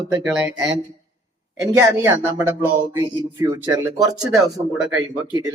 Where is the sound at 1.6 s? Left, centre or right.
Centre.